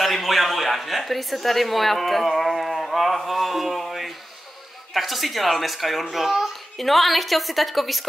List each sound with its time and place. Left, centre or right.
0.0 s a child's voice: centre